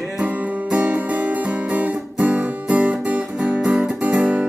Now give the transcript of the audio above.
(no speech)